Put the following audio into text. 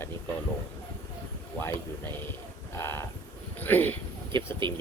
อันนี้ก็ลง ไว้อยู่ใน คลิป stream.